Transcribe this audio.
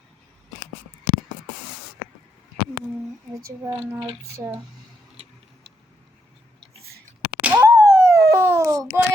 Acaba ne yapsam? Oo,